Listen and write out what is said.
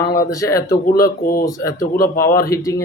বাংলাদেশে এতগুলো কোচ, এতগুলো পাওয়ার হিটিং।